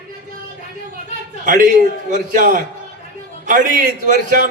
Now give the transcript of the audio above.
2.5 वर्षात, 2.5 वर्षा.